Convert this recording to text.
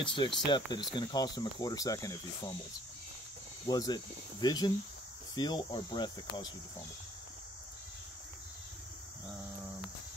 To accept that it's going to cost him a quarter second if he fumbles. Was it vision, feel, or breath that caused you to fumble?